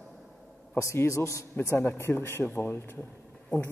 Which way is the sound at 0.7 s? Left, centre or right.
Left.